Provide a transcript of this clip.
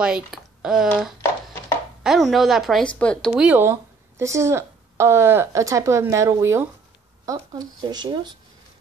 Like, I don't know that price, but the wheel, this is a type of metal wheel. Oh, there she goes.